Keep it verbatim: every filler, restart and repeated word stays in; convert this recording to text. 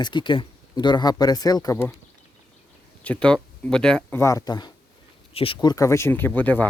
Наскільки дорога пересилка, бо чи то буде варта, чи шкурка вичинки буде варта.